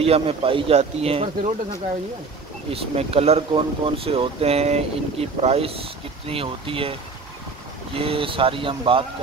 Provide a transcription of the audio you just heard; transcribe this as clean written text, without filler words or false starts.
में पाई जाती हैं। इसमें कलर कौन कौन से होते हैं, इनकी प्राइस कितनी होती है, ये सारी हम बात।